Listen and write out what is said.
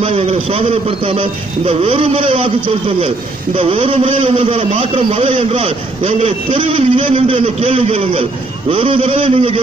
எங்களை சோதனைப்படுத்தாம இந்த ஒரு முறை வாக்கு செலுத்துங்கள். இந்த ஒரு முறையில் உங்களுக்கான மாற்றம் வரலை என்றால் எங்களை தெருவில் இதே நின்று என்னை கேள்வி கேளுங்கள். ஒரு தடவை நீங்க.